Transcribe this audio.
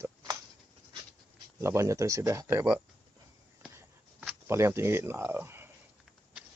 Tu. Laban nya tadi sudah tai ba paling tinggi enda.